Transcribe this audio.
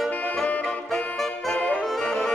(no speech)